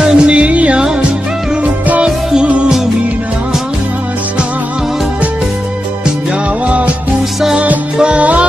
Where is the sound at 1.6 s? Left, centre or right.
Right.